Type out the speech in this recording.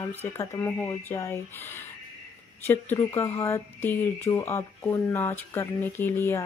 से ख़त्म हो जाए। शत्रु का हर तीर जो आपको नाश करने के लिए।